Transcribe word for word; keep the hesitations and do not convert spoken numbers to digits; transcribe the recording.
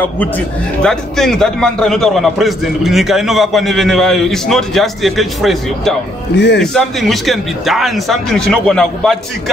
Kuti that thing, that mantra inotaurwa naPresident kuti nyika inovakwa nevene vayo, it's not just a catch phrase yekutaura. Yes. It's something which can be done, something chinogona kubatika.